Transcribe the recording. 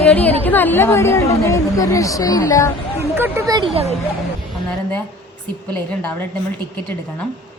എനിക്ക് നല്ല പേടിയുണ്ട്, എനിക്കൊരു രക്ഷയില്ല. എനിക്കൊട്ടും പേടിയില്ല. അന്നേരം എന്താ സിപ്പ് ലൈൻ ഉണ്ട്, അവിടെ നമ്മൾ ടിക്കറ്റ് എടുക്കണം.